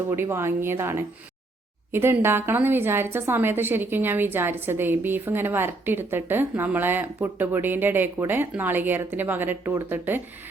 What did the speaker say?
പുട്ടുപൊടി വാങ്ങിയതാണ്. ഇത് ഉണ്ടാക്കണം എന്ന് വിചാരിച്ച സമയത്ത് ശരിക്കും ഞാൻ വിചാരിച്ചതേ ബീഫ് ഇങ്ങനെ വരട്ടിയെടുത്തിട്ട് നമ്മളെ പുട്ടുപൊടീന്റെ ഇടയിൽ കൂടെ നാളികേരത്തിന് പകരം ഇട്ട് കൊടുത്തിട്ട്